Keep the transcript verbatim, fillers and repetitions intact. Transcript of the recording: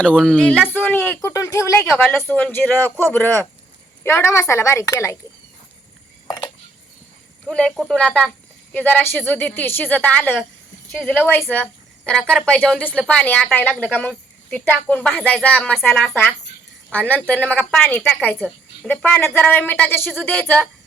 ती लसूण हे कुठून ठेवलंय की बघा, लसूण, जिरं, खोबरं, एवढा मसाला बारीक केलाय की ठेवलंय कुठून. आता ती जरा शिजू देती. शिजत आलं, शिजलं व्हायचं जरा करपाय जाऊन दिसलं, पाणी आटायला लागलं का मग ती टाकून भाजायचा मसाला असा आणि नंतर ना मग पाणी टाकायचं. ते पाण्यात जरा वेळ मिठाच्या शिजू द्यायचं.